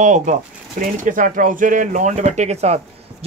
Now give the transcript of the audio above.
होगा। प्लेन के साथ ट्राउजर है, लॉन दुपट्टे के साथ।